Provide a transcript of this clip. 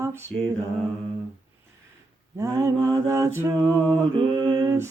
합시다. 날마다 주를.